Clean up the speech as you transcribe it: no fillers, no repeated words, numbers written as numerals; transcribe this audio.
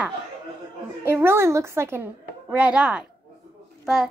It really looks like a red eye. But